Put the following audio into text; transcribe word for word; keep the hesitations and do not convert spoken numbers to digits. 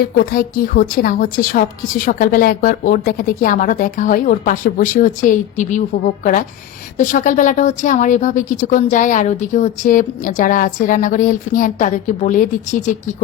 কোথায় কি হচ্ছে না হচ্ছে সব কিছু সকালবেলা একবার ওর দেখা দেখি আমারও দেখা হয়, ওর পাশে বসে হচ্ছে এই টিভি উপভোগ করা। তো সকালবেলাটা হচ্ছে আমার এভাবে কিছুক্ষণ যায়। আর ওদিকে হচ্ছে যারা আছে রান্নাঘরে হেল্পিং হ্যান্ড, তাদেরকে বলে দিচ্ছি যে কি।